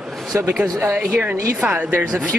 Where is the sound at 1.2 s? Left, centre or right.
Right.